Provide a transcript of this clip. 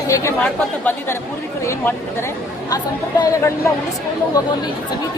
ಹೇಗೆ ಮಾಡ್ಕೊಂತ ಬಂದಿದ್ದಾರೆ, ಪೂರ್ವಿಕರು ಏನು ಮಾಡಿದ್ದಾರೆ, ಆ ಸಂಪ್ರದಾಯಗಳನ್ನ ಉಳಿಸ್ಕೊಂಡು ಹೋಗುವಲ್ಲಿ ಈ ಸಮಿತಿ.